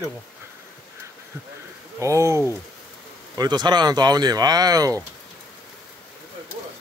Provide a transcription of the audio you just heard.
어우, 우리 또 사랑하는 또 아우님, 아유.